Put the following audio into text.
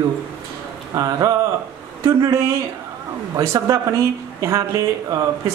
र त्यो निर्णय भइसक्दा पनि यहाँहरूले।